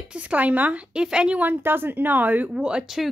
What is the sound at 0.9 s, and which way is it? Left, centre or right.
Speech, centre.